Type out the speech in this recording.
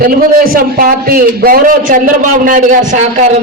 Telugu Desam party గౌరవ చంద్రబాబు నాయుడు గారి సహకారం.